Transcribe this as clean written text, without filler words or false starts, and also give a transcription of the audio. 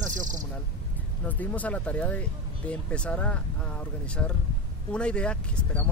Aseo Comunal nos dimos a la tarea de empezar a organizar una idea que esperamos.